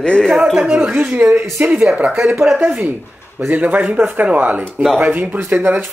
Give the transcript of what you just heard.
O cara tá ganhando rio de dinheiro. Se ele vier pra cá, ele pode até vir. Mas ele não vai vir pra ficar no Alley. Não. Ele vai vir pro stand da Netflix.